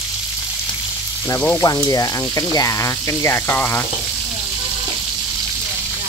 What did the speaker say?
Nè bố ăn gì à? Ăn cánh gà hả? Cánh gà kho hả?